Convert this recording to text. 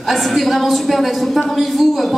Ah, c'était vraiment super d'être parmi vous.